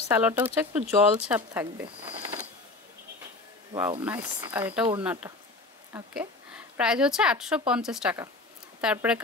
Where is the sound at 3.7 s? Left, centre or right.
Centre.